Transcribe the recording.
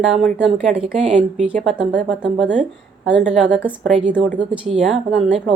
ഉണ്ടാകാൻ വേണ്ടിയിട്ട് നമുക്ക് ഇടയ്ക്കൊക്കെ NPK 19 19 അതുണ്ടല്ലോ, അതൊക്കെ സ്പ്രേ ചെയ്ത് കൊടുക്കുകയൊക്കെ ചെയ്യുക. അപ്പോൾ നന്നായി.